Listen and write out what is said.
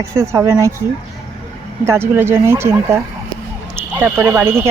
Success হবে নাকি, গাছগুলোর জন্যই চিন্তা। তারপরে বাড়ি থেকে।